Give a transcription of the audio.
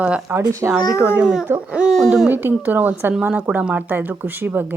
Auditorium ಇತ್ತು. ಒಂದು meeting ಥರ ಒಂದು ಸನ್ಮಾನ ಕೂಡ ಮಾಡ್ತಾಯಿದ್ರು ಕೃಷಿ ಬಗ್ಗೆ.